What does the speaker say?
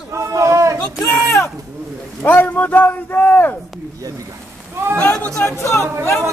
Do kraja! Ajmo Davide! Jebi ga. Ajmo Dačo! Ajmo.